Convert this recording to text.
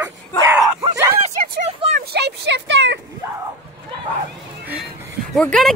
Show us your true form, shapeshifter! We're gonna